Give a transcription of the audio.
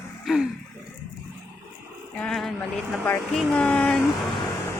Yan, maliit na parkingan.